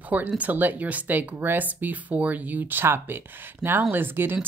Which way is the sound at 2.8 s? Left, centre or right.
Right.